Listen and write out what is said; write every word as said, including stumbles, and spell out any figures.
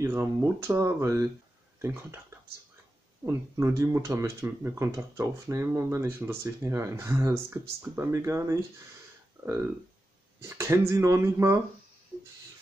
Ihrer Mutter, weil den Kontakt abzubrechen. Und nur die Mutter möchte mit mir Kontakt aufnehmen und wenn nicht, und das sehe ich nicht ein. Das gibt's bei mir gar nicht. Ich kenne sie noch nicht mal. Ich